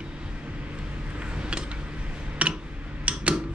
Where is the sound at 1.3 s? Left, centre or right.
Right.